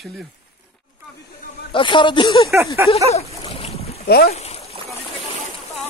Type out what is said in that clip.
Ali. A cara dele. Hã?